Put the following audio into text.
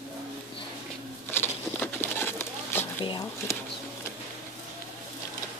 Barbie outfits.